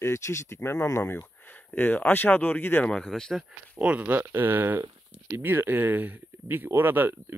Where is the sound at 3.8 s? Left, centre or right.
Right.